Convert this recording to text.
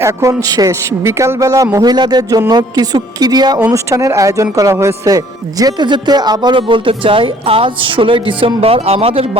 এখন শেষ। বিকালবেলা মহিলাদের জন্য কিছু ক্রীড়া অনুষ্ঠানের আয়োজন করা হয়েছে। যেতে যেতে আবারও বলতে চাই, আজ 16 ডিসেম্বর আমাদের।